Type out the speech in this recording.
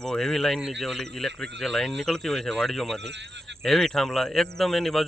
બહુ હેવી લાઇનની જે ઓલી ઇલેક્ટ્રિક જે લાઇન નીકળતી હોય છે વાડીઓમાંથી, હેવી થાંભલા એકદમ એની બાજુ.